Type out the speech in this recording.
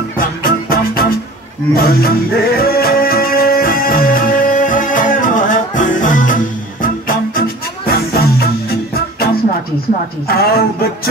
Vande Mataram. Smarty, Smarty. आओ बच्चों।